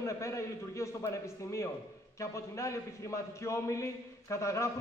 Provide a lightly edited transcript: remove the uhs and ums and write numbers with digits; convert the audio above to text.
Πέρα οι λειτουργίες των πανεπιστημίων και από την άλλη επιχειρηματικοί όμιλοι καταγράφουν.